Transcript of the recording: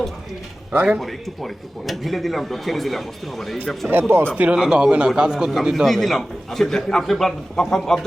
রাখেন। একটু পরে, একটু পরে। ঢিলে দিলাম তো, ছেড়ে দিলাম। অস্থির হবে না এই ব্যবসা। এত অস্থির হলে তো হবে না, কাজ করতে দিতে হবে। দিয়ে দিলাম। আপনি।